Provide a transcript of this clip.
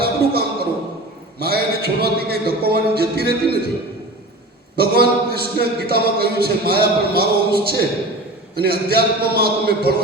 આપણું કામ કરો. માયાને છોડવાથી કંઈ ધક્કો મારીને જતી રહેતી નથી. ભગવાન કૃષ્ણ ગીતામાં કહ્યું છે, માયા પણ મારો અંશ છે અને અધ્યાત્મમાં તમે ભળો.